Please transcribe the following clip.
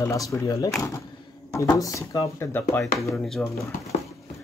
Last ವಿಡಿಯೋಲ್ಲಿ. ಇದು ಸಿಕ್ಕಾಪಟ್ಟೆ ದಪ್ಪ ಆಯಿತು ಗುರು ನಿಜವಾಗ್ಲೂ.